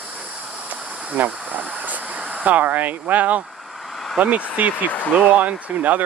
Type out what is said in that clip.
No. Alright, well, let me see if he flew on to another